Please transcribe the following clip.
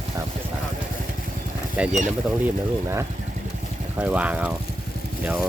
ครับ ใจเย็นนะไม่ต้องรีบนะลูกนะ ค่อยวางเอา เดี๋ยว